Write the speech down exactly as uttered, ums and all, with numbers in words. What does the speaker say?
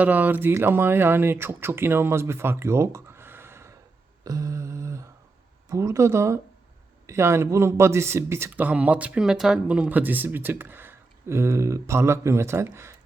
Ağır değil ama yani çok çok inanılmaz bir fark yok. Ee, burada da yani bunun body'si bir tık daha mat bir metal. Bunun body'si bir tık e, parlak bir metal.